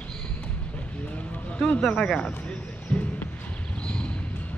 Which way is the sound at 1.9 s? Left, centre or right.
Centre.